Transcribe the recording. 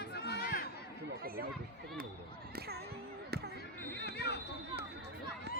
지금 아까 몸에 터졌나 보다.